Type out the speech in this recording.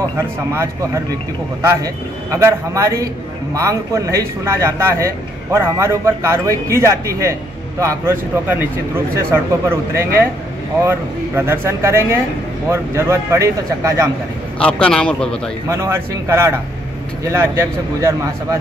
हर समाज को, हर व्यक्ति को होता है। अगर हमारी मांग को नहीं सुना जाता है और हमारे ऊपर कार्रवाई की जाती है तो आक्रोशित होकर निश्चित रूप से सड़कों पर उतरेंगे और प्रदर्शन करेंगे और जरूरत पड़ी तो चक्का जाम करेंगे। आपका नाम और पद बताइए। मनोहर सिंह कराड़ा, जिला अध्यक्ष गुर्जर महासभा।